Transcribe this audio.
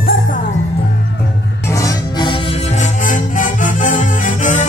¡Epa!